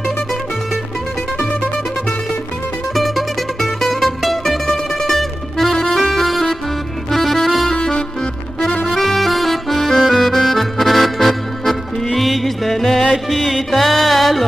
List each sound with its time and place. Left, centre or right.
2.9 s music: centre
5.9 s accordion: centre
7.7 s music: left
8.9 s accordion: centre
13.1 s music: centre